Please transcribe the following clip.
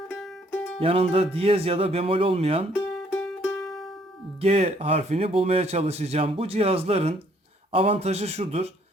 Yanında diyez ya da bemol olmayan G harfini bulmaya çalışacağım. Bu cihazların avantajı şudur.